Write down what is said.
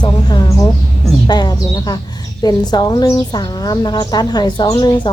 2568นี่นะคะ เป็น213นะคะ ตัดให้21